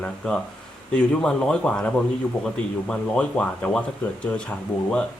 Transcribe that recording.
นะก็จะอยู่ที่ประมาณ100กว่านะผมจะอยู่ปกติอยู่ประมาณ100กว่า แต่ว่าถ้าเกิดเจอฉากบวกหรือว่า